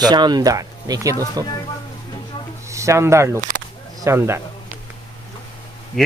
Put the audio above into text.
शानदार, देखिए दोस्तों, शानदार लुक, शानदार। ये।